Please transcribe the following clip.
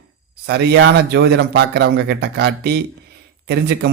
சரியான ஜோதிடம் பார்க்குறவங்க கிட்ட காட்டி தெரிஞ்சுக்க.